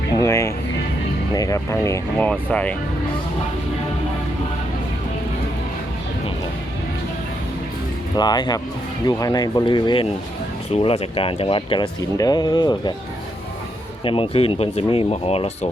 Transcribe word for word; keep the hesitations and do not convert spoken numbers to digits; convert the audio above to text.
เมื่อย นี่ครับทางนี้มอไซค์ นี่ครับ หลายครับอยู่ภายในบริเวณศูนย์ราชการจังหวัดกาฬสินธุ์เด้อครับ ในเมื่อคืนเพิ่นจะมีมหรสพ